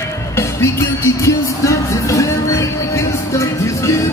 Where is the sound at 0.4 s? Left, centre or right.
Left.